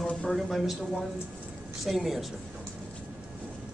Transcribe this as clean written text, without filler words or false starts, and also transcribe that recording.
North Bergen by Mr. Wiley? Same answer.